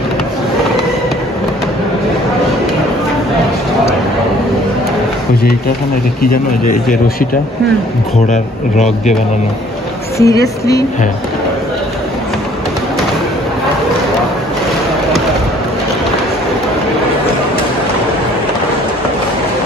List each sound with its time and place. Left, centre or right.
6.6 s speech: left
8.3 s speech: left
10.1 s speech: centre